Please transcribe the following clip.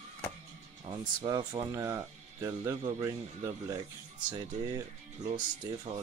Und zwar von der Delivering the Black CD plus DVD.